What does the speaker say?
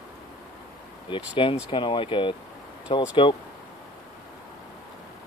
It extends kind of like a telescope.